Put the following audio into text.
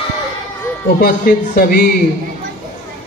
उपस्थित सभी।